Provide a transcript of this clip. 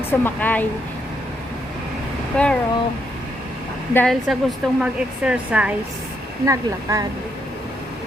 Sumakay. Pero, dahil sa gustong mag-exercise, naglakad.